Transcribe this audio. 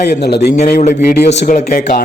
എന്നുള്ളത്. ഇങ്ങനെയുള്ള വീഡിയോസുകളൊക്കെ.